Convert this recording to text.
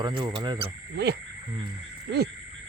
Goron jebo bhalo doro. Ui. Ui.